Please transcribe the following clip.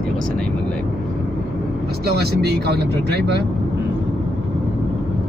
Hindi ako sanay mag-live. As long as hindi ikaw nagdra-drive, ah.